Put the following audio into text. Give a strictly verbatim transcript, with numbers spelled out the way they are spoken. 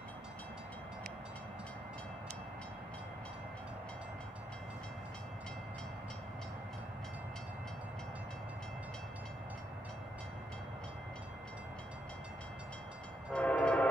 (no speech)